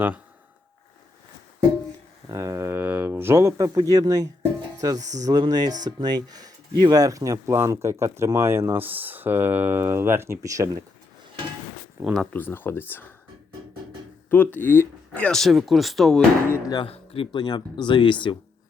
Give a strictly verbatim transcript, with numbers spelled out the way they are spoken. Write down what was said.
Е, жолоб подібний, це зливний, сипний. І верхня планка, яка тримає нас е, верхній підшипник. Вона тут знаходиться. Тут і я ще використовую її для кріплення завісів.